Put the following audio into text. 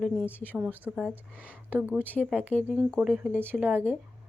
নিয়েছি সমস্ত কাজ। তো গুছিয়ে প্যাকেটিং করে ফেলেছিল আগে।